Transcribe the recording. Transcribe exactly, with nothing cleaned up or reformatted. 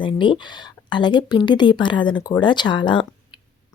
అండి. అలాగే పిండి దీపారాధన కూడా చాలా.